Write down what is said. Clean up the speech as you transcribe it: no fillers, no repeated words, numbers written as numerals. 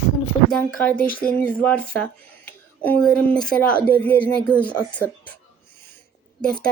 Sınıfa giden kardeşleriniz varsa onların mesela ödevlerine göz atıp defter.